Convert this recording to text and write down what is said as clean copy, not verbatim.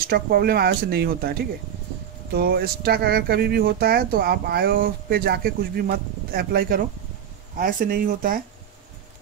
Stock problem IO से नहीं होता है, ठीक है। तो स्टक अगर कभी भी होता है तो आप आईओ पे जाके कुछ भी मत अप्लाई करो, आईओ से नहीं होता है।